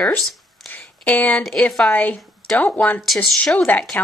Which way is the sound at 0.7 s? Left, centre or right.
Left.